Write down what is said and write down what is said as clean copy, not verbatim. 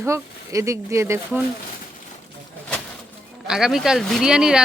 হোক, এদিক দিয়ে দেখুন আগামীকাল বিরিয়ানি।